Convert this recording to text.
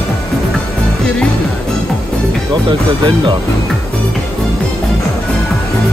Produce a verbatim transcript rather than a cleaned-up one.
Ich glaube, da ist der Sender.